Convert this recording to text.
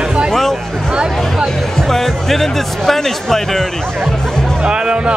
Well, didn't the Spanish play dirty? I don't know.